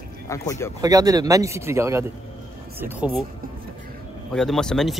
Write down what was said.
Incroyable. Regardez le magnifique, les gars, regardez. C'est trop beau. Regardez-moi, c'est magnifique.